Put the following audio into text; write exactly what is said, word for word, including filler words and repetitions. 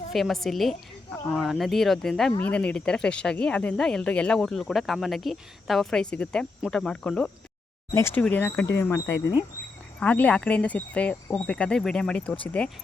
Famous ಇಲ್ಲಿ. ಆ, ನದಿ ಇರೋದ್ರಿಂದ ಮೀನನ್ನು ಹಿಡಿತಾರೆ ಫ್ರೆಶ್ ಆಗಿ. ಅದರಿಂದ ಎಲ್ಲರೂ ಎಲ್ಲ ಹೋಟ್ಲು ಕೂಡ ಕಾಮನಾಗಿ ತವಾ ಫ್ರೈ ಸಿಗುತ್ತೆ. ಊಟ ಮಾಡಿಕೊಂಡು ನೆಕ್ಸ್ಟ್ ವೀಡಿಯೋನ ಕಂಟಿನ್ಯೂ ಮಾಡ್ತಾಯಿದ್ದೀನಿ. ಆಗಲೇ ಆ ಕಡೆಯಿಂದ ಸೇತುವೆ ಹೋಗಬೇಕಾದ್ರೆ ವಿಡಿಯೋ ಮಾಡಿ ತೋರಿಸಿದ್ದೆ.